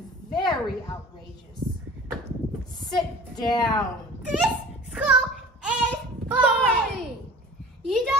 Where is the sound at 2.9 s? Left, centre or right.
Centre.